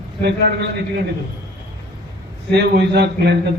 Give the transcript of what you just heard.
ಪ್ಲೆಕಾರ್ಡ್ಗಳನ್ನು ಇಟ್ಕೊಂಡಿದ್ರು, save Vizag plant ಅಂತ.